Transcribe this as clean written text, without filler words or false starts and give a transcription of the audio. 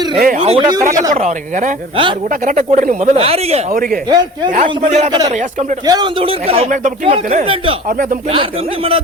ಏ, ಆ ಊಟ ಕರೆಕ್ಟ್ ಕೊಡ್ರ ಅವ್ರಿಗೆ. ಅವ್ರಿಗೆ ಊಟ ಕರೆಕ್ಟ್ ಕೊಡ್ರಿ ನೀವು ಮೊದಲು. ಯಾರಿಗೆ? ಅವರಿಗೆ. ಕೇಳು. ಎಷ್ಟು ಮಂದಿ ಹೇಳಕತ್ತಾರ, ಎಷ್ಟು ಕಂಪ್ಲೀಟ್? ಕೇಳು ಒಂದು ಹುಡುಗ್ರ. ಅವ್ರ ಮ್ಯಾಗ ಧಮಕಿ ಮಾಡ್ತೇನೆ, ಅವ್ರ ಮ್ಯಾಗ ಧಮಕಿ ಮಾಡ್ತೇನೆ. ಮಾಡೋದು.